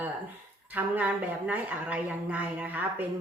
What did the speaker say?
ทำงานแบบไหนอะไรยังไงนะคะ เป็น